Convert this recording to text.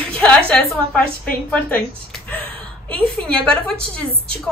Porque eu acho essa uma parte bem importante. Enfim, agora eu vou te